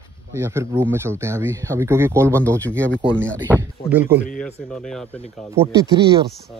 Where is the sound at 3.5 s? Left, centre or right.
Centre.